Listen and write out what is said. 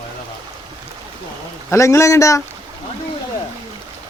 അല്ല, നിങ്ങളെങ്ങണ്ടാ?